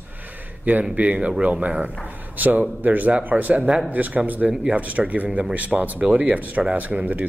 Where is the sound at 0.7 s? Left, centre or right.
Right.